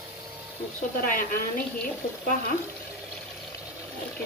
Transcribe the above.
Waxaan kusoo daraya caanihii qudbaha.